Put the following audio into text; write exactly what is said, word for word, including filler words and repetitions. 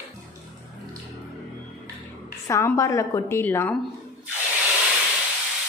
சாம்பாரில் கொட்டிடலாம்.